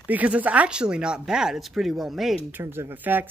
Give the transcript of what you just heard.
Because it's actually not bad. It's pretty well made in terms of effects.